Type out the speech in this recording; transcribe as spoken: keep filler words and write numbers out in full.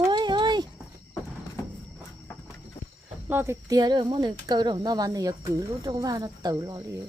Ôi ôi lo thì tiền rồi muốn được cơ rồi nó mà này cứ lúc trong va nó tự lo đi.